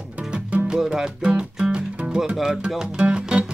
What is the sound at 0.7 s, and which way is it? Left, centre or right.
Music, centre.